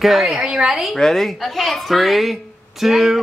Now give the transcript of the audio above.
Okay. All right, are you ready? Ready? Okay, it's time. 3, 2,